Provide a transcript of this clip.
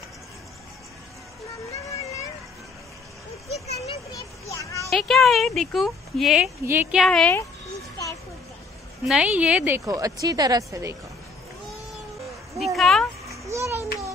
ये क्या है दिकू? ये क्या है? नहीं, ये देखो, अच्छी तरह से देखो, दिखा। ये रही।